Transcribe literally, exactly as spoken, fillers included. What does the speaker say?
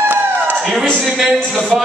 He recently made it to the final.